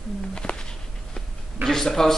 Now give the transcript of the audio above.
You're supposed